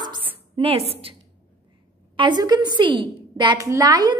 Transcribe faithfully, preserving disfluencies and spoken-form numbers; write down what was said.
Nest. As you can see that lion